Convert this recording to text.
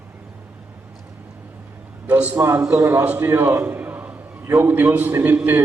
10મા આંતરરાષ્ટ્રીય યોગ દિવસ નિમિત્તે.